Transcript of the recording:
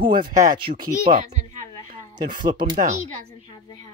Who have hats you keep up? He doesn't have a hat. Then flip them down. He doesn't have a hat.